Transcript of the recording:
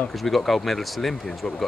Because we've got gold medalist Olympians. What we've got.